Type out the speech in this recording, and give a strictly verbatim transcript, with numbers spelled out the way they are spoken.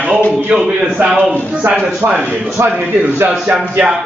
欧姆，右边的三欧姆，三个串联，串联电阻是要相加。